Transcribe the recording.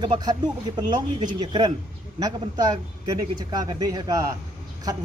Kaba khatduh ba ki pynlong ïa ka jingïakren na ka bynta kane ka jaka ka dei ha ka